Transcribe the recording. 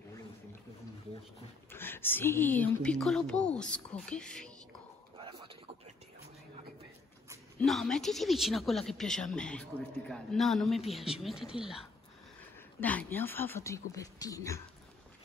Un bosco. Sì, un piccolo bosco, che figo. Fa la foto di copertina così, ma che bello. No, mettiti vicino a quella che piace a me. Bosco verticale. No, non mi piace, mettiti là. Dai, andiamo a fare la foto di copertina.